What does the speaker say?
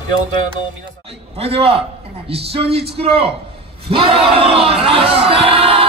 いや、本当に皆さん。それでは一緒に作ろう。双葉の明日。